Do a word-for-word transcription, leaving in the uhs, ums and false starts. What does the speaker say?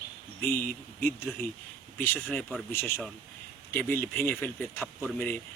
বীর, বিদ্রোহী, বিশেষণের পর বিশেষণ। টেবিল ভেঙে ফেলবে থাপ্পড় মেরে।